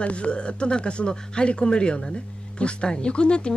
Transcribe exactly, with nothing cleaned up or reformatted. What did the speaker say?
ずっとなんかその入り込めるようなね、ポスターに。横になって。